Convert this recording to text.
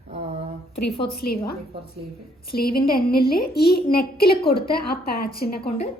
3/4 Sleeva. 3/4 sleeve. സ്ലീവിന്റെ എൻഡിൽ ഈ നെക്കിൽ കൊടുത്ത ആ പാച്ചിനെ കൊണ്ട്.